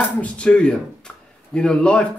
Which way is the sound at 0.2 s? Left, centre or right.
Centre.